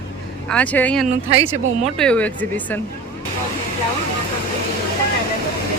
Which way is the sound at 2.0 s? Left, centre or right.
Centre.